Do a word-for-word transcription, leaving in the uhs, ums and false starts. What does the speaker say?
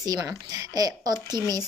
E ottimissima.